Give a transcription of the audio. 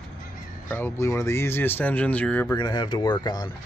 Probably one of the easiest engines you're ever going to have to work on.